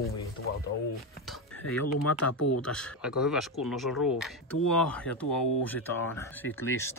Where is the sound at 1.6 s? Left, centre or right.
Left.